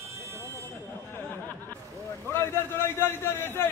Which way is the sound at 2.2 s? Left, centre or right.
Left.